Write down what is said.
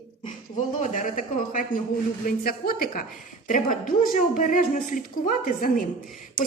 Володар такого хатнього улюбленця котика, треба дуже обережно слідкувати за ним.